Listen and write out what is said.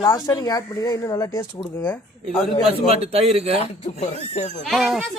லாஸ்ட்டாக நீங்கள் ஆட் பண்ணீங்கன்னா இன்னும் நல்லா டேஸ்ட் கொடுக்குங்க. இது வந்து பசுமாட்டு தயிருங்க.